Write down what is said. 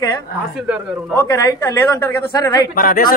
తహసీల్దార్ గారు. Okay right, లేదంటారు కదా, సరే రైట్. మరి అదే.